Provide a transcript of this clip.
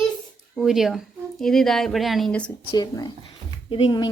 ഊരിയോ? ഇതാ ഇവിടെയാണ് ഇതിന്റെ സ്വിച്ച് വരുന്നത്. ഇത്.